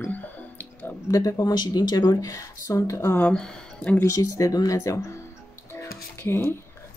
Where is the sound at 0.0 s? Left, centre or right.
Left.